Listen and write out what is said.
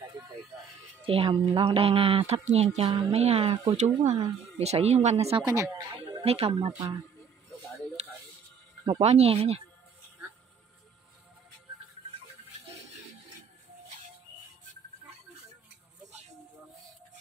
Thì Hồng Loan đang thắp nhang cho mấy cô chú nghệ sĩ xung quanh là sao cả nhà. Lấy cầm một bó nhang đó nha.